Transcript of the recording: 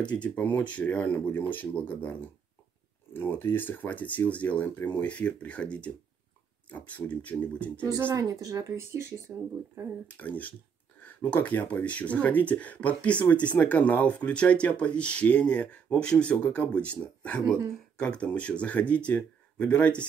Хотите помочь, реально будем очень благодарны. Вот, и если хватит сил, сделаем прямой эфир, приходите, обсудим что-нибудь интересное. Ну, заранее ты же оповестишь, если он будет, правильно? Конечно. Ну, как я оповещу? Заходите, подписывайтесь на канал, включайте оповещения. В общем, все как обычно. Вот. Как там еще? Заходите, выбирайте.